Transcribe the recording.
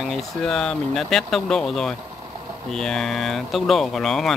Ngày xưa mình đã test tốc độ rồi thì tốc độ của nó hoàn.